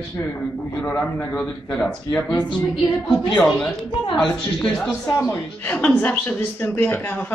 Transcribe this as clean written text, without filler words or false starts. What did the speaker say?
Jurorami Nagrody Literackiej. Ja byłem tu kupiony, ale przecież to jest to samo. On zawsze występuje jako